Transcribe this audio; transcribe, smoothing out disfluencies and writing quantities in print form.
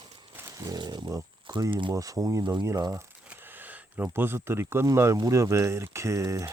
예, 뭐 거의 뭐 송이 능이나 이런 버섯들이 끝날 무렵에 이렇게.